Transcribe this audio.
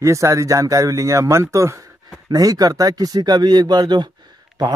ये सारी जानकारी भी लेंगे। मन तो नहीं करता किसी का भी एक बार जो पहाड़।